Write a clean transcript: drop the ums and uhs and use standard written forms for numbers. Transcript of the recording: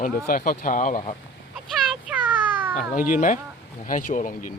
เดี๋ยวใส่เข้าเท้าเหรอครับ ใช่ค่ะ อ่ะลองยืนไหมให้โชว์ลองยืน